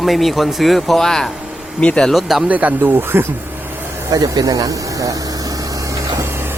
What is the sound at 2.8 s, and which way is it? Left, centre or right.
Speech, right.